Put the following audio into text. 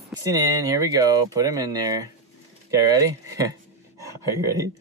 Mixing in, here we go. Put them in there. Okay, ready? Are you ready?